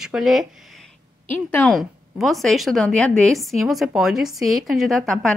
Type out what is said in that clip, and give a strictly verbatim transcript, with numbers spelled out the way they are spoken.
Escolher. Então, você estudando E A D, sim, você pode se candidatar para